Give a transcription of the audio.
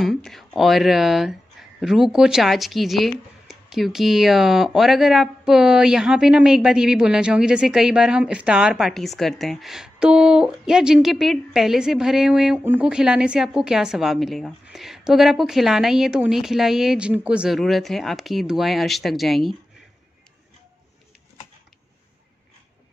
और रूह को चार्ज कीजिए, क्योंकि और अगर आप यहाँ पे ना, मैं एक बात ये भी बोलना चाहूँगी, जैसे कई बार हम इफ्तार पार्टीज़ करते हैं तो यार जिनके पेट पहले से भरे हुए हैं उनको खिलाने से आपको क्या सवाब मिलेगा। तो अगर आपको खिलाना ही है तो उन्हें खिलाइए जिनको ज़रूरत है, आपकी दुआएं अर्श तक जाएंगी।